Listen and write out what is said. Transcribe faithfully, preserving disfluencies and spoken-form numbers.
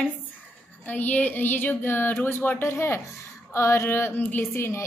ये ये जो रोज़ वाटर है और ग्लिसरीन है।